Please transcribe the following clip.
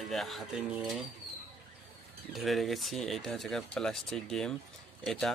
হাতে নিয়ে ধরে রেখেছি, এটা হচ্ছে প্লাস্টিক ডিম। এটা।